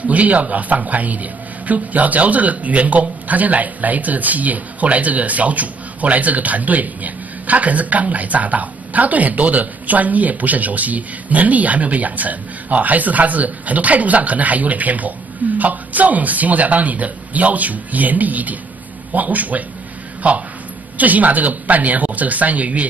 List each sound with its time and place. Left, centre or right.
0.0 s a man's voice: right